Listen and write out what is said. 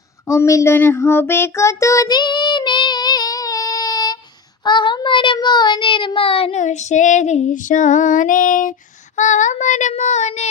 ও মিলন হবে কতদিনে আমার মনের মানুষের সনে, আমার মনে।